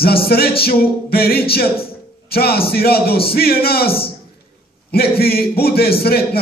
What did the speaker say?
Za sreću, berićet, čast i radost svije nas, nek vi bude sretna.